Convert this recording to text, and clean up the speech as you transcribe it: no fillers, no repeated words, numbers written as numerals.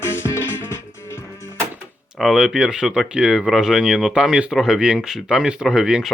Ale pierwsze takie wrażenie, no tam jest trochę większy, tam jest trochę większa.